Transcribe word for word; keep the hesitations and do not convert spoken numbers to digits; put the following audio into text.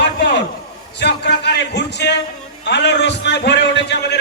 পর চক্রাকারে ঘুরছে, আলোর রোশনায় ভরে উঠেছে আমাদের।